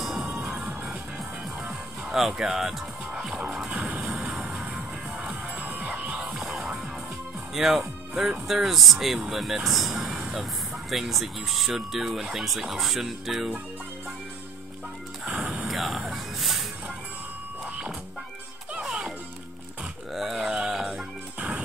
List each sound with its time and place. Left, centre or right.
0.0 s music: centre
0.5 s music: centre
4.1 s music: centre
4.6 s music: centre
5.6 s music: right; by 6.9 s centre
7.5 s speech: centre
15.3 s a sound: centre
17.6 s music: centre